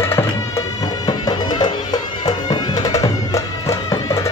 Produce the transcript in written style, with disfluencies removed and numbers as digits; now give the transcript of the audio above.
(no speech)